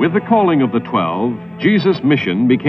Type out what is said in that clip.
With the calling of the 12, Jesus' mission became